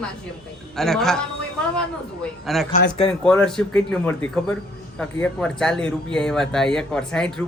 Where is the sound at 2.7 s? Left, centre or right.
Left.